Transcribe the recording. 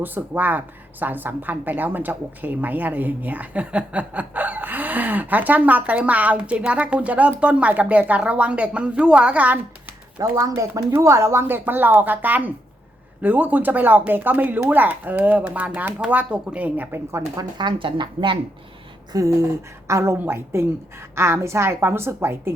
รู้สึกว่าสานสัมพันธ์ไปแล้วมันจะโอเคไหมอะไรอย่างเงี้ย passion มาเต็มมาเอาจริงๆนะถ้าคุณจะเริ่มต้นใหม่กับเด็กอะระวังเด็กมันยั่วแล้วกัน ระวังเด็กมันยั่ว ระวังเด็กมันหลอกกัน หรือว่าคุณจะไปหลอกเด็กก็ไม่รู้แหละ เออ ประมาณนั้น เพราะว่าตัวคุณเองเนี่ยเป็นคนค่อนข้างจะหนักแน่น คืออารมณ์ไหวติง ไม่ใช่ ความรู้สึกไหวติง